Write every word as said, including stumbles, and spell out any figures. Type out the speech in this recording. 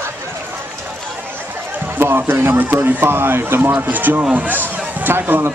Ball carry number thirty-five, DeMarcus Jones. Tackle on the